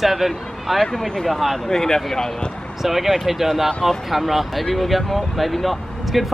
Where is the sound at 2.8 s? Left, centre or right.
Centre.